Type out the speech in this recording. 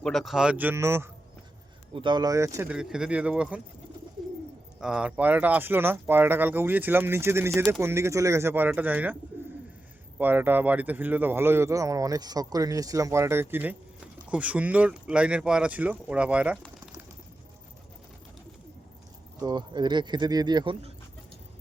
ওটা খাওয়ার জন্য উতাবলা হয়ে যাচ্ছে, এদেরকে খেতে দিয়ে দেবো এখন। আর পায়রাটা আসলো না, পায়রাটা কালকে উড়িয়েছিলাম নিচে দিয়ে, নিচে দিয়ে কোন দিকে চলে গেছে পায়রাটা জানি না। পায়রাটা বাড়িতে ফিরলে তো ভালোই হতো। আমার অনেক শখ করে নিয়ে এসেছিলাম পায়রাটাকে কিনে, খুব সুন্দর লাইনের পায়রা ছিল ওরা পায়রা। তো এদেরকে খেতে দিয়ে দিই এখন।